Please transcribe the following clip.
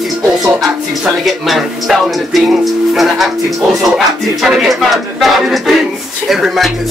Also active, trying to get man down in the things. Man are active, also active, trying to get man down in the things. Every man gets.